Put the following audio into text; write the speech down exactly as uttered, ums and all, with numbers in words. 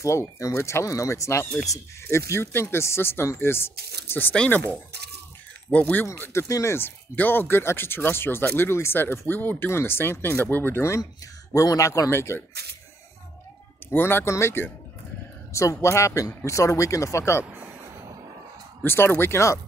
Afloat, and we're telling them it's not, it's, if you think this system is sustainable, well, we, the thing is, they're all good extraterrestrials that literally said if we were doing the same thing that we were doing, we were not gonna make it. We were not gonna make it. So what happened? We started waking the fuck up. We started waking up.